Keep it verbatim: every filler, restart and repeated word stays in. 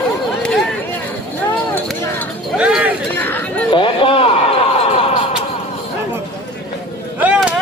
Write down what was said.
కేక.